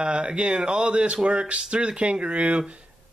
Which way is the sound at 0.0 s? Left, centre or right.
Right.